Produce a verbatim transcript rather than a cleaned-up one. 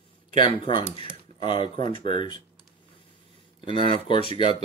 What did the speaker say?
Cap'n Crunch, uh, Crunch Berries. And then, of course, you got the